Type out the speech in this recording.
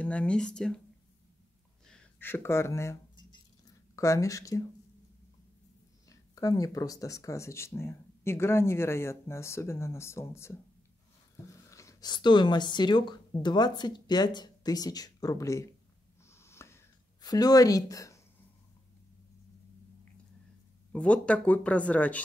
На месте шикарные камешки. Камни просто сказочные. Игра невероятная, особенно на солнце. Стоимость серег 25 тысяч рублей. Флюорит. Вот такой прозрачный.